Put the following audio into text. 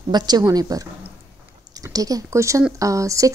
बच्चे होने पर। ठीक है, क्वेश्चन 6।